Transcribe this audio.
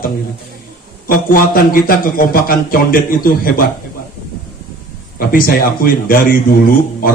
Kekuatan kita, kekompakan Condet itu hebat. Tapi saya akuin dari dulu.